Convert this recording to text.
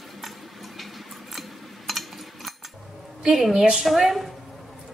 Перемешиваем.